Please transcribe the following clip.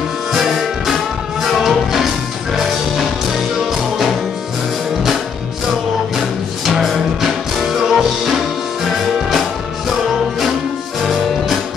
Say, so you say, so you say, so you say, so you say, so you say.